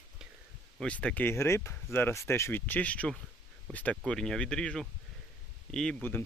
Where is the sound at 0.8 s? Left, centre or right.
Centre.